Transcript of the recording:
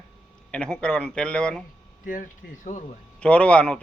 એને શું કરવાનું? તેલ લેવાનું? તેલથી ચોરવાનું. ચોરવાનું.